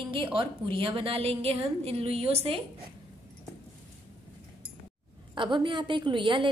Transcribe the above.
और पूरियां बना लेंगे हम इन लुइयों से। अब हम यहाँ पे एक लुइया ले।